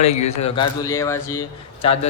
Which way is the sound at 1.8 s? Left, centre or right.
Centre.